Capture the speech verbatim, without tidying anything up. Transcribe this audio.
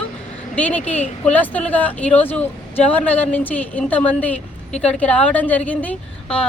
దీనికి కులస్తులుగా ఈరోజు జవహర్ నగర్ నుంచి ఇంతమంది ఇక్కడికి రావడం జరిగింది.